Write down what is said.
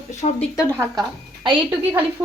সব দিকটা ঢাকা, আর এইটুকুই খালি।